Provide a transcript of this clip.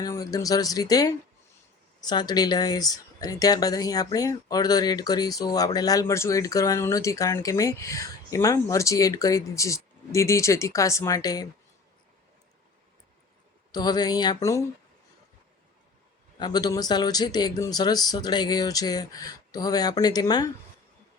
હું એકદમ સરસ રીતે સાંતળી લઈશ અને ત્યારબાદ અહીં આપણે હળદર એડ કરીશું. આપણે લાલ મરચું એડ કરવાનું નથી, કારણ કે મેં એમાં મરચી એડ કરી દીધી છે તીખાસ માટે. તો હવે અહીં આપણું આ બધો મસાલો છે તે એકદમ સરસ સતળાઈ ગયો છે. તો હવે આપણે તેમાં